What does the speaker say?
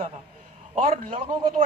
था। और लड़कों को तो।